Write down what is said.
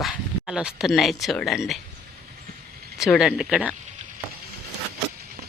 వస్తున్నాయి చూడండి. చూడండి ఇక్కడ.